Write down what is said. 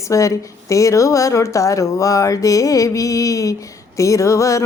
திருவருள் தருவாள் தேவி திருவருள்.